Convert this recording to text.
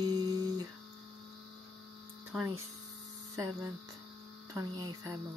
27th, 28th, I believe.